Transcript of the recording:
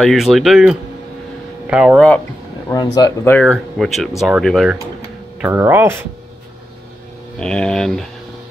I usually do. Power up, it runs that to there, which it was already there. Turn her off, and